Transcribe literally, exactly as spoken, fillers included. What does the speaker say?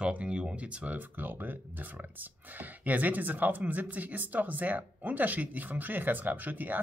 Talking You und die zwölf Global Difference. Ja, ihr seht, diese V fünfundsiebzig ist doch sehr unterschiedlich vom Schwierigkeitsgrad. Die